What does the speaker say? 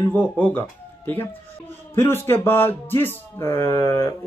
वो होगा, ठीक है। फिर उसके बाद जिस